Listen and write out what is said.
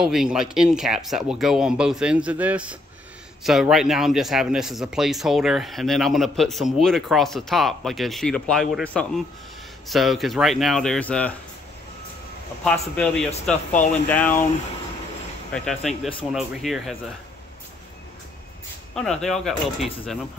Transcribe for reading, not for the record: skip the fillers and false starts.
Shelving like end caps that will go on both ends of this. So right now I'm just having this as a placeholder, and then I'm going to put some wood across the top, like a sheet of plywood or something. So, because right now there's a possibility of stuff falling down. In fact, I think this one over here has a, oh no, they all got little pieces in them.